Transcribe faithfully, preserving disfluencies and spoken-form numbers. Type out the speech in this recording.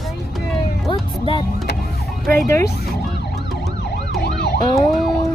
What's that? Riders? Oh.